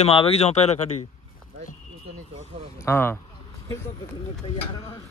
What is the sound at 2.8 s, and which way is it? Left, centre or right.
Speech, centre.